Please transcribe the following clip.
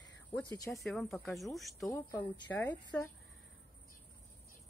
Вот сейчас я вам покажу, что получается.